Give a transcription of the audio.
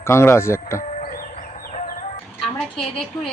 কাঁকড়া আছে একটা। আমরা খেয়ে দিয়ে একটু।